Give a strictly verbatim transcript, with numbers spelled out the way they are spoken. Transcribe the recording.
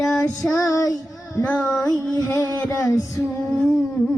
আশায় নয় হে রসুল।